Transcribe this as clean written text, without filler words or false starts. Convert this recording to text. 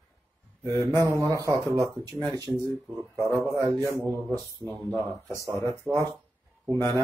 Mən onlara xatırlatdım ki, mən ikinci qrup Qarabağ əliliyəm, onurğa sütunumda xəsarət var. Bu mənə